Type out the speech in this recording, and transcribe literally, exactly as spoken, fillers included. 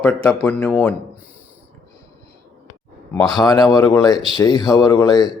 പെട്ട പൊന്നുമോൻ മഹാനവറുകളെ, ശൈഖവറുകളെ.